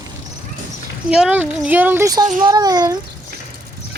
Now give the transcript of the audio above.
Yorulduysanız mola verelim.